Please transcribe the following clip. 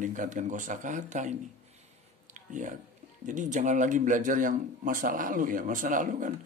Meningkatkan kosakata ini. Ya, jadi jangan lagi belajar yang masa lalu ya. Masa lalu kan.